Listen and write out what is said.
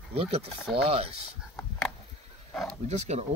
Look at the flies. We just got to